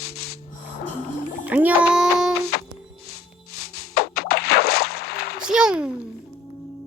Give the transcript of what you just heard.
안녕. 수영.